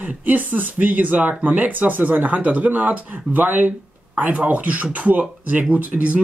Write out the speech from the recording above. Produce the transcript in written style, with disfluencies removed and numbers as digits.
Ist es, wie gesagt, man merkt, dass er seine Hand da drin hat, weil einfach auch die Struktur sehr gut in diesem